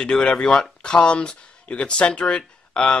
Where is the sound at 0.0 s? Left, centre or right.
Centre.